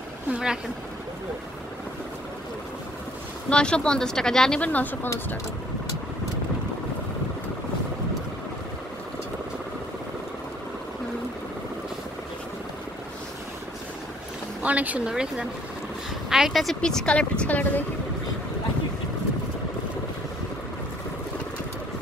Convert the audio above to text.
রাখেন। 950 টাকা, যা নেবেন 950 টাকা। অনেক সুন্দর, রেখে দেন। আরেকটা আছে peach colour, pitch কালারটা দেখি।